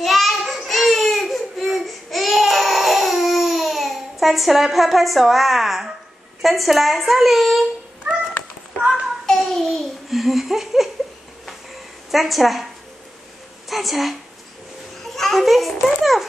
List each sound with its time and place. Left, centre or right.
0.0 s child singing: centre
0.5 s baby cry: centre
6.4 s a woman's voice: centre
9.2 s babbling: centre
12.1 s a woman's voice: centre
13.7 s a woman's voice: centre